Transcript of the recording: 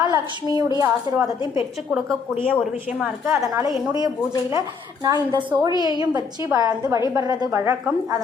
லக்ஷ்மியுடைய ஆசீர்வாதத்தையும் பெற்றுக் கொடுக்கக்கூடிய ஒரு விஷயமா இருக்குது. அதனால் என்னுடைய பூஜையில் நான் இந்த சோழியையும் வச்சு வந்து வழிபடுறது வழக்கம்.